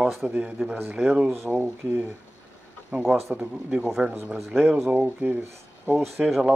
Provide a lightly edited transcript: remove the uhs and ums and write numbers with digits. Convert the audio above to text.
Gosta de brasileiros ou que não gosta de governos brasileiros ou seja lá.